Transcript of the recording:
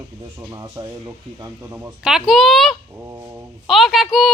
ক্লেশনাশায় লক্ষ্মীকান্ত নমস্তে। কাকু, ও কাকু।